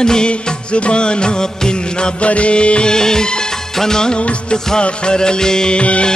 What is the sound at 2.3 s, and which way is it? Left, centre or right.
Music of bollywood, left.